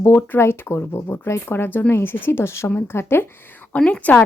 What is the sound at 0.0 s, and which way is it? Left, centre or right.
Speech, left.